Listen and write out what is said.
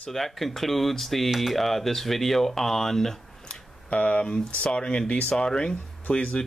So that concludes the this video on soldering and desoldering. Please do